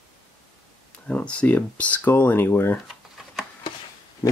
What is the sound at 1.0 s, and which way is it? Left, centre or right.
Speech, centre.